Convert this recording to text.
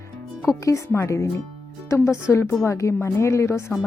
Cookies ಮಾಡಿದ್ದೀನಿ. ತುಂಬ ಸುಲಭವಾಗಿ ಮನೆಯಲ್ಲಿರೋ.